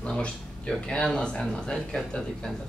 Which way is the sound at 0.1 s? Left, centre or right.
Centre.